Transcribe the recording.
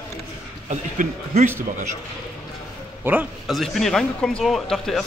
Also ich bin höchst überrascht. Oder? Also ich bin hier reingekommen so, dachte erst,